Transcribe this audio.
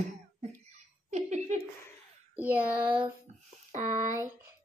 S I.